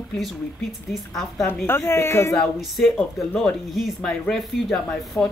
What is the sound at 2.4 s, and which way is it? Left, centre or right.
Speech, centre.